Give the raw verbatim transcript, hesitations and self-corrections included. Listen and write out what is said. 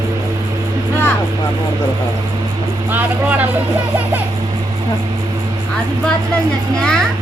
పాట కూడా పాడాలి. అది బాత్రూమ్.